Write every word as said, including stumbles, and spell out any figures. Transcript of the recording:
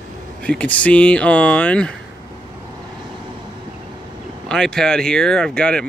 If you could see on iPad here, I've got it.